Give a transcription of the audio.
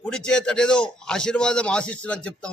కుడి చేతటేదో ఆశీర్వాదం ఆశిస్తులని చెప్తా.